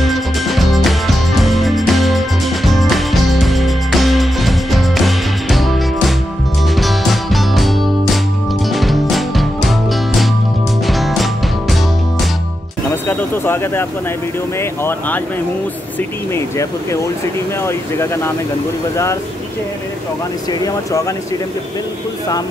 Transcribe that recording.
नमस्कार दोस्तों, स्वागत है आपका नए वीडियो में। और आज मैं हूँ सिटी में, जयपुर के ओल्ड सिटी में, और इस जगह का नाम है गणगौरी बाज़ार। पीछे है मेरे चौगान स्टेडियम और चौगान स्टेडियम के बिल्कुल सामने।